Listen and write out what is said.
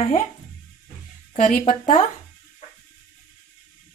है करी पत्ता।